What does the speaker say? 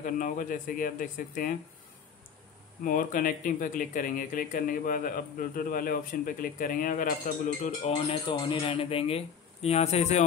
करना होगा। जैसे कि आप देख सकते हैं, मोर कनेक्टिंग पर क्लिक करेंगे। क्लिक करने के बाद अब ब्लूटूथ वाले ऑप्शन पर क्लिक करेंगे। अगर आपका ब्लूटूथ ऑन है तो ऑन ही रहने देंगे। यहाँ से इसे।